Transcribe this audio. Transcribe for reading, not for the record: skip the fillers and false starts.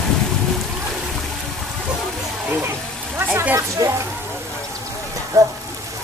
Ai,